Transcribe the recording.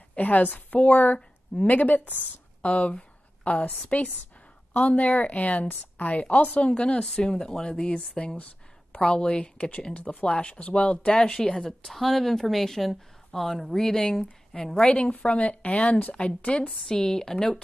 It has 4 megabits of space on there, and I also am going to assume that one of these things probably get you into the flash as well. Datasheet has a ton of information on reading and writing from it, and I did see a note.